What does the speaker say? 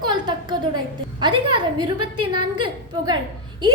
தக்கதுடைத்து. அதிகாரம் 24. புகழ்.